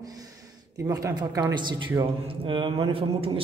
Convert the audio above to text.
Die macht einfach gar nichts, die Tür. Meine Vermutung ist,